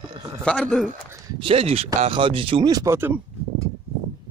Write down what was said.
Twardo siedzisz, a chodzić umiesz po tym?